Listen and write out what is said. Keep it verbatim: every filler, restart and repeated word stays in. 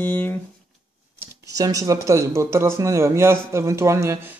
I chciałem się zapytać, bo teraz, no nie wiem, ja ewentualnie